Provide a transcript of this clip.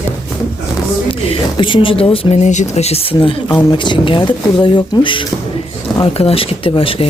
Üçüncü doz menenjit aşısını almak için geldik. Burada yokmuş. Arkadaş gitti başka.